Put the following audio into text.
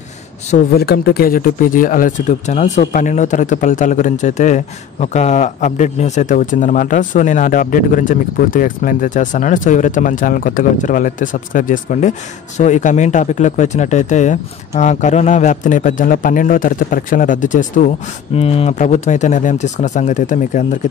So welcome to KG to PG alerts YouTube channel. So 12వ తరగతి ఫలితాల గురించి అయితే ఒక అప్డేట్ న్యూస్ అయితే వచ్చిందనమాట. సో నేను ఆ అప్డేట్ గురించి మీకు పూర్తిగా ఎక్స్ప్లెయిన్ అయితే చేస్తాను. సో ఎవరైతే మన ఛానల్ కొత్తగా వచ్చారో వాళ్ళైతే సబ్స్క్రైబ్ చేసుకోండి. సో ఇక మెయిన్ టాపిక్లోకి వచ్చినట్టయితే కరోనా వ్యాప్తి నేపథ్యంలో 12వ తరగతి పరీక్షలను రద్దు చేస్తూ ప్రభుత్వం అయితే నిర్ణయం తీసుకున్న సంగతి అయితే మీకు అందరికీ